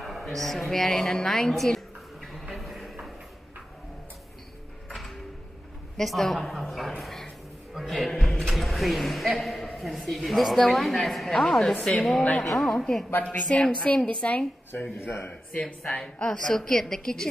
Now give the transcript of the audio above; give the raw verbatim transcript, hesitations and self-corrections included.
So we are in a nineteen. That's the Okay. Queen. Eh, can see this. This the one? Oh, the small. Same like this. Oh, okay. But we have same same design. Same design. Same size. Oh, so cute. The kitchen.